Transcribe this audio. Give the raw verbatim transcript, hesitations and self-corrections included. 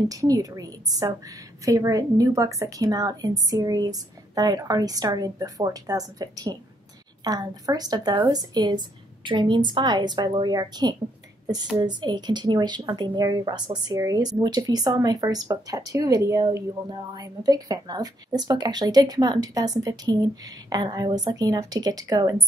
Continued reads, so favorite new books that came out in series that I'd already started before two thousand fifteen. And the first of those is Dreaming Spies by Laurie R. King. This is a continuation of the Mary Russell series, which if you saw my first book tattoo video, you will know I am a big fan of. This book actually did come out in two thousand fifteen, and I was lucky enough to get to go and